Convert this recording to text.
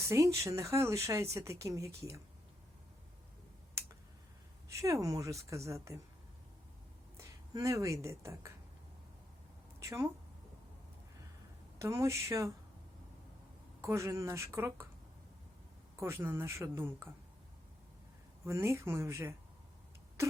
Все інше нехай лишається таким, як є. Що я вам можу сказати? Не вийде так. Чому? Тому що кожен наш крок, кожна наша думка, в них ми вже.